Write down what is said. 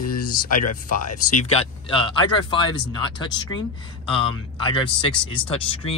Is iDrive 5. So you've got iDrive 5 is not touchscreen. iDrive 6 is touchscreen.